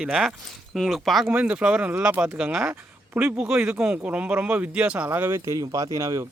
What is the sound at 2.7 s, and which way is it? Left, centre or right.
Speech, right.